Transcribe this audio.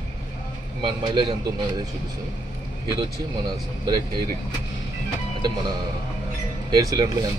మన మైలేజ్ ఎంత ఉందో అనేది చూపిస్తుంది. ఇది వచ్చి మన బ్రేక్ ఎయిర్, అంటే మన ఎయిర్ సిలిండర్లో ఎంత.